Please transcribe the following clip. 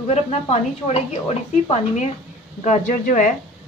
Sugar अपना पानी छोड़ेगी और इसी पानी में गाजर जो है।